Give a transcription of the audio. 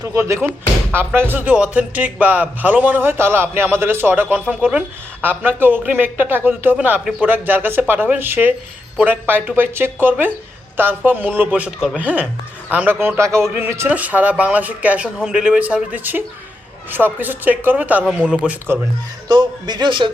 করে দেখুন। আপনার কাছে যদি অথেন্টিক বা ভালো মনে হয়, তাহলে আপনি আমাদের কাছে অর্ডার কনফার্ম করবেন। আপনাকে অগ্রিম একটা টাকা দিতে হবে না। আপনি প্রোডাক্ট যার কাছে পাঠাবেন, সে প্রোডাক্ট পাই টু পাই চেক করবে, তারপর মূল্য পরিশোধ করবে। হ্যাঁ, আমরা কোনো টাকা অগ্রিম নিচ্ছি না। সারা বাংলাদেশে cash on home delivery service দিচ্ছি। সব কিছু চেক করবে, তারপর মূল্য পরিশোধ করবেন। তো ভিডিও।